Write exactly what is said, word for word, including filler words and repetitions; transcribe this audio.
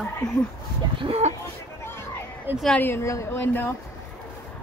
Yeah. It's not even really a window.